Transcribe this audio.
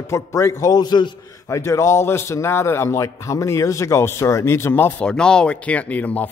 I put brake hoses. I did all this and that. I'm like, how many years ago, sir? It needs a muffler. No, it can't need a muffler.